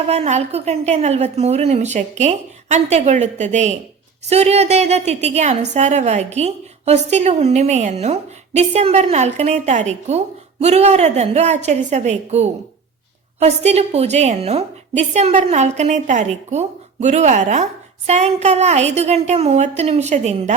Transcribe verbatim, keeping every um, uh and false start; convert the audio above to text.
ನಾಲ್ಕು ಗಂಟೆ ನಲವತ್ತ್ಮೂರು ನಿಮಿಷಕ್ಕೆ ಅಂತ್ಯಗೊಳ್ಳುತ್ತದೆ. ಸೂರ್ಯೋದಯದ ತಿಥಿಗೆ ಅನುಸಾರವಾಗಿ ಹೊಸ್ತಿಲು ಹುಣ್ಣಿಮೆಯನ್ನು ಡಿಸೆಂಬರ್ ನಾಲ್ಕನೇ ತಾರೀಕು ಗುರುವಾರದಂದು ಆಚರಿಸಬೇಕು. ಹೊಸ್ತಿಲು ಪೂಜೆಯನ್ನು ಡಿಸೆಂಬರ್ ನಾಲ್ಕನೇ ತಾರೀಕು ಗುರುವಾರ ಸಾಯಂಕಾಲ ಐದು ಗಂಟೆ ಮೂವತ್ತು ನಿಮಿಷದಿಂದ.